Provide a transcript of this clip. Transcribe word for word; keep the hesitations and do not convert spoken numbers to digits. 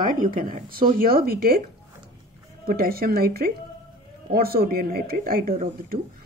You can add. So here we take potassium nitrate or sodium nitrate, either of the two.